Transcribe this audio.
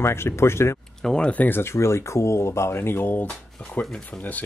I actually pushed it in. Now, one of the things that's really cool about any old equipment from this